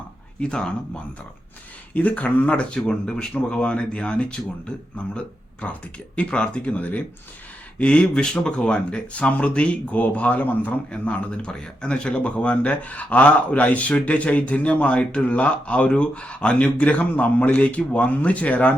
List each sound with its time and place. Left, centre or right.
0.3 s a man's voice: centre
1.9 s a man's voice: left
7.8 s a man's voice: left